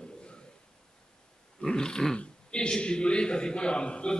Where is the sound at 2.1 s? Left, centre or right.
Left.